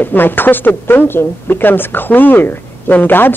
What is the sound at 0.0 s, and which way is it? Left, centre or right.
Speech, left.